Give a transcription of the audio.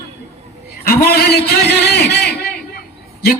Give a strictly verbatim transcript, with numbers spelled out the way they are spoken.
আপোনালোকে নিশ্চয় জানে যে।